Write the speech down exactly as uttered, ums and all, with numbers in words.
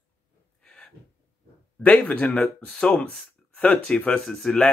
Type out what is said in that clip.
David in the Psalms thirty verses eleven.